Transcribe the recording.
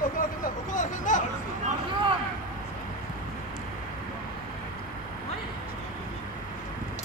Okan arkanda, Okan arkanda.